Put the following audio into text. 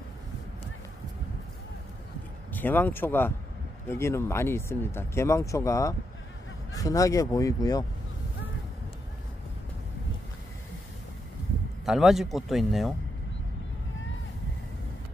개망초가 여기는 많이 있습니다. 개망초가 흔하게 보이고요. 달맞이 꽃도 있네요.